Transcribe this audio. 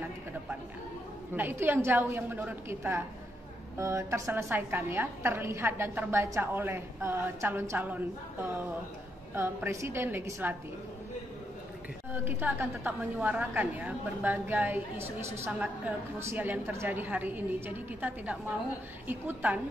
Nanti ke depannya. Nah, itu yang jauh yang menurut kita terselesaikan ya, terlihat dan terbaca oleh calon-calon presiden legislatif. Kita akan tetap menyuarakan ya berbagai isu-isu sangat krusial yang terjadi hari ini. Jadi kita tidak mau ikutan.